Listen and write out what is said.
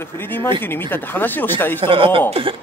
フレディ・マーキュリー見たって話をしたい人の。